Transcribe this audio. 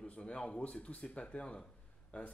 Le sommaire, en gros, c'est tous ces patterns.